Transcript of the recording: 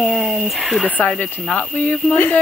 And we decided to not leave Monday.